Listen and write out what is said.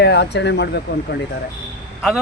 ಆಚರಣೆ ಮಾಡಬೇಕು ಅಂದ್ಕೊಂಡಿದ್ದಾರೆ. ಅದು.